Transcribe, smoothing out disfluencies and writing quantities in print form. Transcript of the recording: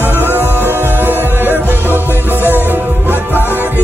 There's one thing to say, that fire.